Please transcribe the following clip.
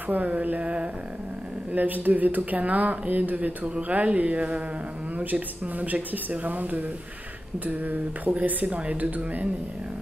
Fois la vie de véto canin et de véto rural et mon objectif, c'est vraiment de progresser dans les deux domaines. Et